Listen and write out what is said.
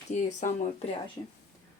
Тієї самої пряжі.